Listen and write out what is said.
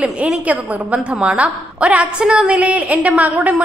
എനിക്കത് നിർബന്ധമാണ്. ഒരച്ഛനെന്ന നിലയിൽ എന്റെ മകളുടെ.